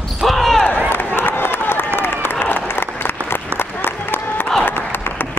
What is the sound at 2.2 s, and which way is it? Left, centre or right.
Applause, left.